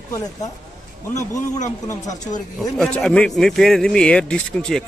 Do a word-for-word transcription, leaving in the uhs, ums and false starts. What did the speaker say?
లేక ఉన్న భూమి కూడా అమ్ముకున్నాం సార్ చివరికి. ఏం మీ మీ పేరేంది? మీ ఏ డిస్ట్రిక్ట్ నుంచి?